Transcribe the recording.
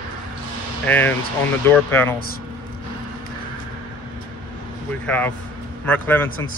And on the door panels, we have Mark Levinson.